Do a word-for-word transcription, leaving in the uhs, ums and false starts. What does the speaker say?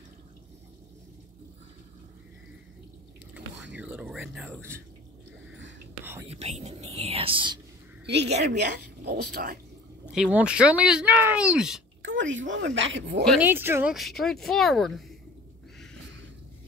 Come on, your little red nose. Oh, you pain in the ass. You didn't get him yet? Almost time. He won't show me his nose! Come on, he's moving back and forth. He needs to look straight forward.